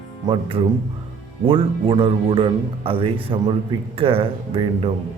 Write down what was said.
மற்றும் உள் உணர்வுடன் அதை சமர்ப்பிக்க வேண்டும்.